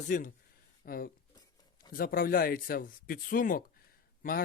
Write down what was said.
Магазин заправляється в підсумок.